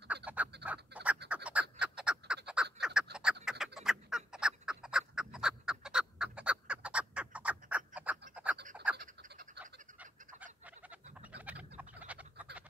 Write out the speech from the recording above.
(no speech)